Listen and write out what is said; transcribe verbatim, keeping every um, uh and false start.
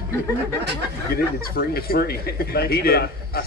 Get it? It's free. It's free. He did. I